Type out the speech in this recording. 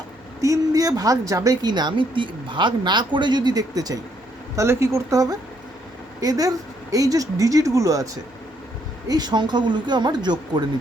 3 দিয়ে ভাগ যাবে কি না, আমি ভাগ না করে যদি দেখতে চাই তাহলে কি করতে হবে? এদের এই যে ডিজিটগুলো আছে এই সংখ্যাগুলোকে আমার যোগ করে নিতে।